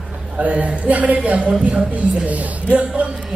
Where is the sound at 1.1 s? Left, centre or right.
Right.